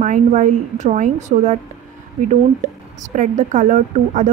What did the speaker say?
Mind while drawing so that we don't spread the color to other.